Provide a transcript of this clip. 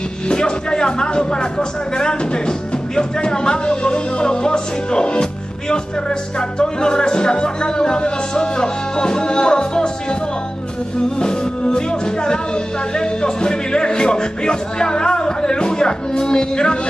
Dios te ha llamado para cosas grandes. Dios te ha llamado con un propósito. Dios te rescató y nos rescató a cada uno de nosotros con un propósito. Dios te ha dado talentos, privilegios. Dios te ha dado, aleluya, grandes.